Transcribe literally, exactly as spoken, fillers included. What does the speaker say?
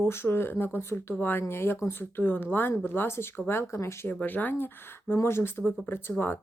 Запрошую на консультування. Я консультую онлайн, будь ласка, welcome, якщо є бажання, ми можемо з тобою попрацювати.